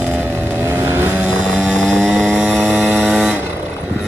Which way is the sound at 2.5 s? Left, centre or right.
Centre.